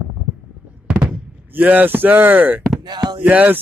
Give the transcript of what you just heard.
Yes, sir. Yes.